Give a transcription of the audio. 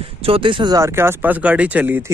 34,000 के आसपास गाड़ी चली थी।